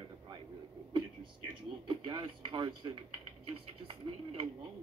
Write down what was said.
They're probably really cool. Get your schedule? Yes, Carson. Just leave me alone.